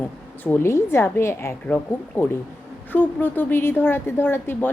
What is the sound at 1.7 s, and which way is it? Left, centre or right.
A woman's voice, left.